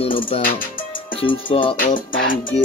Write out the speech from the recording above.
About. Too far up, I'm getting.